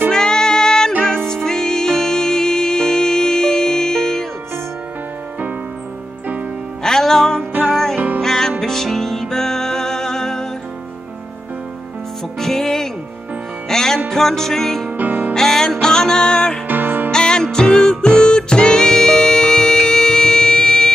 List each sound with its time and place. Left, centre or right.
0.1 s music: centre
6.8 s music: centre
12.4 s music: centre
14.9 s music: right
15.3 s music: centre
16.6 s music: right
17.1 s music: centre